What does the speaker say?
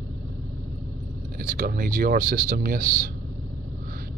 It's got an EGR system, yes.